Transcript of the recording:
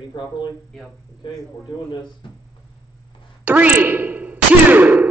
Properly? Yep. Okay, we're doing this. 3, 2.